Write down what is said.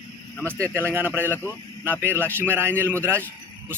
నమస్తే తెలంగాణ ప్రజలకు. నా పేరు లక్ష్మీరాంజలి ముదిరాజ్.